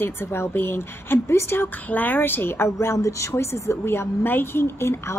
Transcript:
Sense of well-being and boost our clarity around the choices that we are making in our